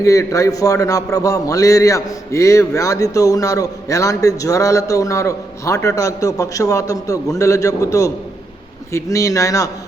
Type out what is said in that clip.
Typhoid నా ప్రభా, malaria, ఏ వ్యాధితో ఉన్నారో, ఎలాంటి జ్వరాలతో ఉన్నారో, హార్ట్ అటాక్తో, పక్షవాతంతో, గుండెల జబ్బుతో, కిడ్నీ నాయన.